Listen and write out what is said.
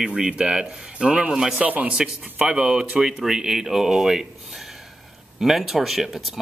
Read that. And remember, my cell phone, 650-283-8008. Mentorship. It's